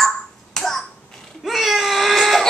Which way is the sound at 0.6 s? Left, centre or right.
Centre.